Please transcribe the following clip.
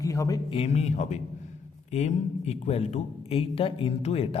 কি হবে? এমই হবে। M equal to এইটা ইন্টু এটা।